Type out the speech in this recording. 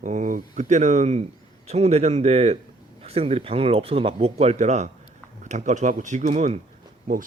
그때는 청운대전대 학생들이 방을 없어서 막 못 구할 때라 그 단가가 좋았고 지금은 뭐.